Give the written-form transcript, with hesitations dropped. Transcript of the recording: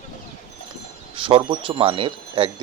সর্বোচ্চ মানের।